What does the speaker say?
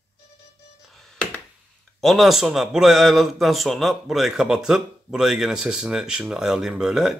Ondan sonra burayı ayarladıktan sonra burayı kapatıp burayı gene sesini şimdi ayarlayayım böyle.